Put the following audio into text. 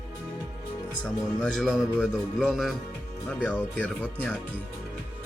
Tak samo na zielono były douglony, na biało pierwotniaki.